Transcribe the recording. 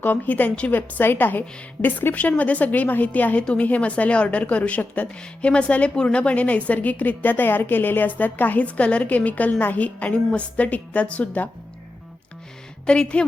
ही त्यांची वेबसाईट आहे. डिस्क्रिप्शनमध्ये सगळी माहिती आहे, तुम्ही हे मसाले ऑर्डर करू शकतात. हे मसाले पूर्णपणे नैसर्गिकरित्या तयार केलेले असतात, काहीच कलर केमिकल नाही आणि मस्त टिकतात सुद्धा. तर इथे.